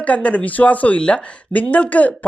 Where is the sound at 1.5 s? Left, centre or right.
Left.